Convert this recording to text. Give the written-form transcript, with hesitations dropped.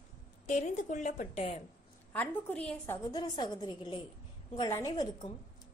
தெரிந்து கொள்ளப்பட்ட அன்புக்குரிய சகோதர சகோதரிகளே, உங்கள் அனைவருக்கும்